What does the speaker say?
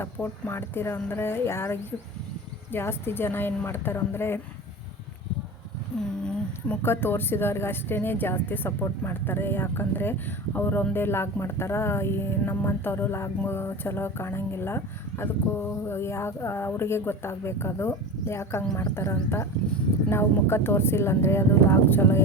Support ಮಾಡ್ತೀರ ಅಂದರೆ ಯಾರಿಗೆ ಜಾಸ್ತಿ ಜನ ಏನು ಮಾಡ್ತಾರಂದರೆ ಮುಖ ತೋರಿಸಿದವ್ರಿಗೆ ಅಷ್ಟೇ ಜಾಸ್ತಿ ಸಪೋರ್ಟ್ ಮಾಡ್ತಾರೆ. ಯಾಕಂದರೆ ಅವರೊಂದೇ ಲಾಗ್ ಮಾಡ್ತಾರೆ, ಈ ನಮ್ಮಂಥವ್ರು ಲಾಗ್ ಚಲೋ ಕಾಣೋಂಗಿಲ್ಲ. ಅದಕ್ಕೂ ಅವರಿಗೆ ಗೊತ್ತಾಗಬೇಕದು ಯಾಕೆ ಹಂಗೆ ಮಾಡ್ತಾರಂತ. ನಾವು ಮುಖ ತೋರಿಸಿಲ್ಲ ಅಂದರೆ ಅದು ಲಾಗ್ ಚಲೋ.